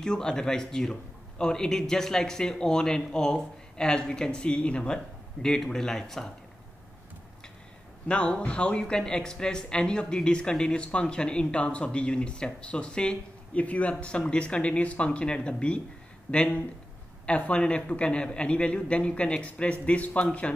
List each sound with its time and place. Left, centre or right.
0.0 s speech: centre
8.1 s speech: left